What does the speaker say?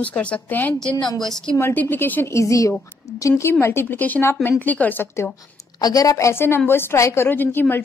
कर सकते हैं जिन नंबर्स की मल्टीप्लिकेशन इजी हो, जिनकी मल्टीप्लिकेशन आप मेंटली कर सकते हो। अगर आप ऐसे नंबर्स ट्राई करो जिनकी।